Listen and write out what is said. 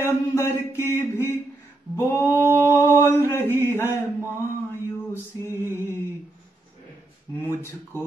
अंदर की भी बोल रही है मायूसी, मुझको।